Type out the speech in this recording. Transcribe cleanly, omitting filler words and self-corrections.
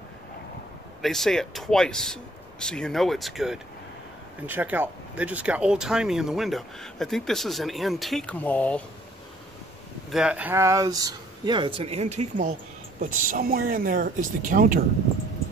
They say it twice, so you know it's good. And check out, they just got old-timey in the window. I think this is an antique mall that has, yeah, it's an antique mall, but somewhere in there is the counter.